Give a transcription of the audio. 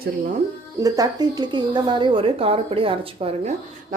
வச்சிடலாம். இந்த தட்டு இட்லிக்கு இந்த மாதிரி ஒரு காரப்பொடி அரைச்சி பாருங்கள்.